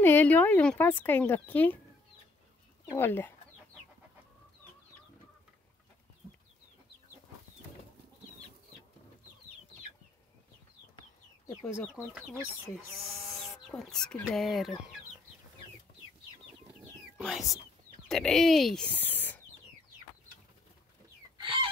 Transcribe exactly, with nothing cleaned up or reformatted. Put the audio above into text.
Nele, olha, um quase caindo aqui. Olha. Depois eu conto com vocês quantos que deram. Mais três.